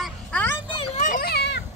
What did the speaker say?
안 돼, 이거.